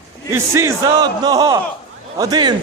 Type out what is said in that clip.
І всі за одного! Один.